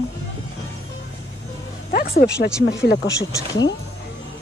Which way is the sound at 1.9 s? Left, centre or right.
Left.